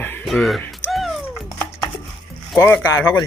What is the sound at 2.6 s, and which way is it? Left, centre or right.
Speech, left.